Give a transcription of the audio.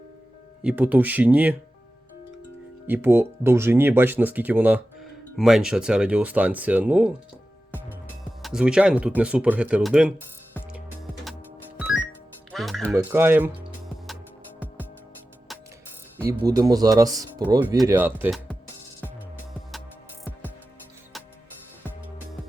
І по товщині, і по довжині, бачите, наскільки вона менша, ця радіостанція. Ну, звичайно, тут не супергетеродин. Вмикаємо. І будемо зараз провіряти.